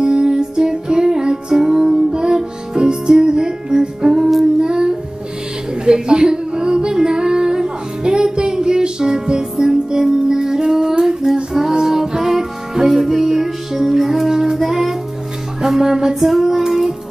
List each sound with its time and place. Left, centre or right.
0.0 s music: centre
5.9 s female singing: right; by 14.3 s centre
14.3 s child singing: centre
14.6 s music: centre